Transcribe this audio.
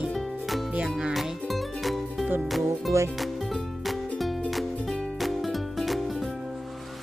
เลี้ยงง่าย ทนโรคด้วย